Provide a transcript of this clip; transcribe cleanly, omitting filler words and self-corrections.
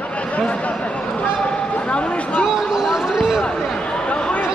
Она вышла! Она вышла!